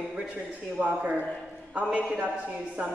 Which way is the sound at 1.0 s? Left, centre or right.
Right.